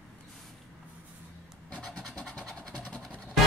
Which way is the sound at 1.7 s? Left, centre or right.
Left.